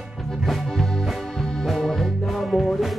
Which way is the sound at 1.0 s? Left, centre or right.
Centre.